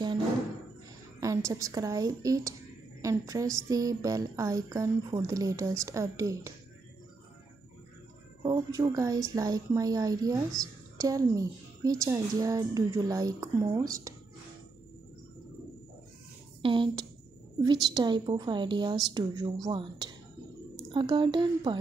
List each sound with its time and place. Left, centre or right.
1.2 s speech: centre
8.4 s speech: centre
16.6 s speech: centre